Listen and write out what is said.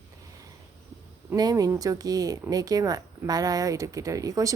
내 민족이 내게 말하여 이르기를 이것이.